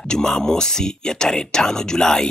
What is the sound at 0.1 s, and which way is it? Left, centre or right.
Speech, centre.